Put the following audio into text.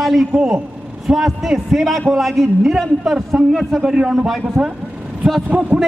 नेपालीको स्वास्थ्य सेवाको लागि निरन्तर सङ्घर्ष गरिरहनु भएको छ, जसको कुनै।